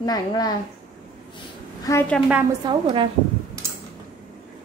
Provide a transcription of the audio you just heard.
Nặng là 236 g.